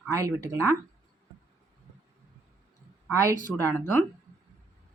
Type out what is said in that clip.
Oil விட்டுக்கலாம். Oil சூடானதும்.